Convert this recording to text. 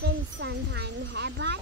Sometime, but.